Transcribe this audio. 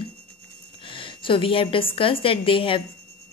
So we have discussed that they have